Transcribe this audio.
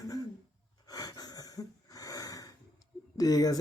ঠিক আছে।